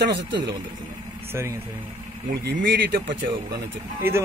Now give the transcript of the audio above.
அத்தனை சத்தும் இதில் வந்துருக்குங்க. சரிங்க சரிங்க. உங்களுக்கு இம்மீடியட்டாக பச்சை உடனே தெரியும். இது.